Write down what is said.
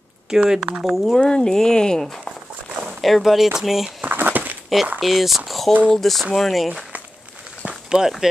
Good morning, everybody, it's me. It is cold this morning, but